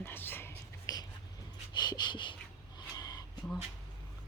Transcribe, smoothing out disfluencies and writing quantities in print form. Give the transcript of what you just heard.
놨어요. 이렇게. 이거.